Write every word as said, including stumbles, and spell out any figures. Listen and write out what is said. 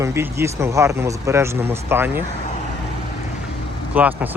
Автомобіль дійсно в гарному збереженому стані. Класно.